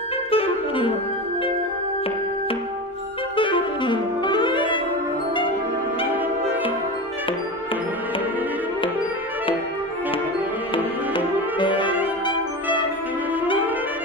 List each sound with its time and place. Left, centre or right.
0.3 s clarinet: left
3.3 s saxophone: left
10.7 s music: centre